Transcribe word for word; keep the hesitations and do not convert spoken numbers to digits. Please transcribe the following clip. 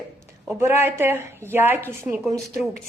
Обирайте якісні конструкції.